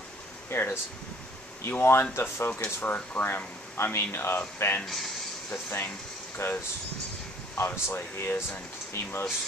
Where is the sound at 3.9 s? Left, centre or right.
Left.